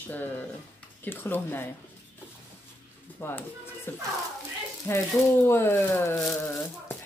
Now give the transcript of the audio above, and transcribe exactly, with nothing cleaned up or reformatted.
كيدخلوا هنايا. Voilà، هادو.